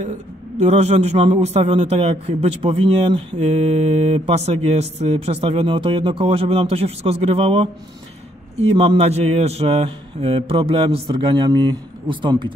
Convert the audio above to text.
Rozrząd już mamy ustawiony tak, jak być powinien. Pasek jest przestawiony o to jedno koło, żeby nam to się wszystko zgrywało. I mam nadzieję, że problem z drganiami ustąpi.